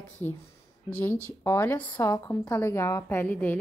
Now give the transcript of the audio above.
Aqui. Gente, olha só como tá legal a pele dele.